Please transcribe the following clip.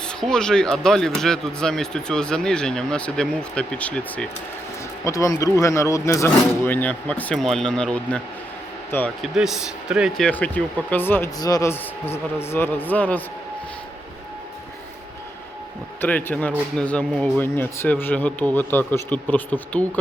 Схожий, а далі вже тут замість цього заниження в нас іде муфта під шліци. От вам друге народне замовлення, максимально народне. Так, і десь третє я хотів показати. Зараз, зараз, зараз, зараз. От третє народне замовлення. Це вже готове також. Тут просто втулка.